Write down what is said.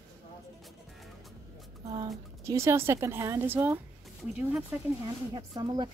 Do you sell secondhand as well? We do have secondhand. We have some.